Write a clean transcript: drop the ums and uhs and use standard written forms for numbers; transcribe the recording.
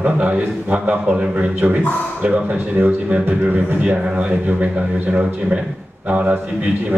နော်ဒါ is marker for liver injury. Liver function တွေကိုကြည့်မယ် bilirubin, PT INR, albumin တွေကိုကျွန်တော်တို့ကြည့်မယ်။နောက်ဒါ CP ကြည့်မယ်။